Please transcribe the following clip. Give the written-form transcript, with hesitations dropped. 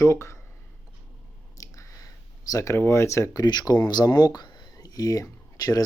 Закривається крючком в замок і через.